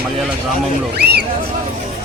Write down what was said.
మల్యాల గ్రామంలో.